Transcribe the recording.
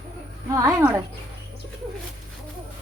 വാ ഇങ്ങോട്ട്.